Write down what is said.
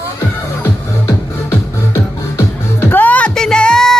Go, Tine!